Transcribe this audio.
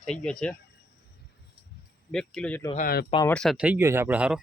થઈ ગયો છે. 2 કિલો જેટલો વરસાદ થઈ ગયો છે આપણે સારો.